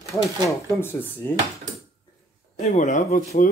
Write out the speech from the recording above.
Très fort comme ceci. Et voilà votre